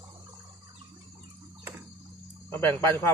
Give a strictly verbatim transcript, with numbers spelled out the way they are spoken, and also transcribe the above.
มาแบ่งปันความ